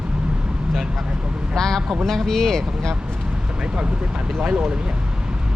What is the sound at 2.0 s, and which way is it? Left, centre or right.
Speech, centre.